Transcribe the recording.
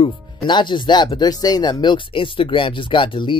And not just that, but they're saying that Milk's Instagram just got deleted.